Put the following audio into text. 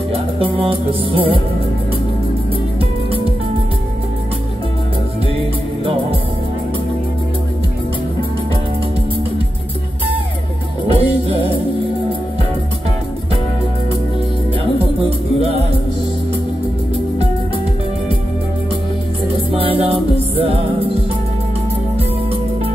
Iartă-mă că sun azi din nou. Uite, mi-am făcut curaj să nu-ți mai dau mesaj.